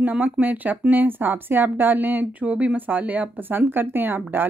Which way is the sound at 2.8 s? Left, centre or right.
Right.